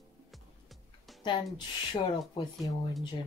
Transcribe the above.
Then shut up with you, Injun.